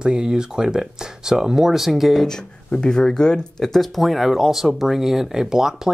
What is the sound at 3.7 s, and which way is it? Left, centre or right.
Speech, centre.